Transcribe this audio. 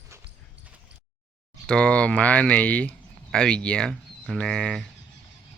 તો માં ને એ આવી ગયા અને.